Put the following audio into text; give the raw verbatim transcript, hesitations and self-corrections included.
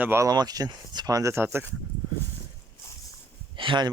Bağlamak için spandet attık. Yani.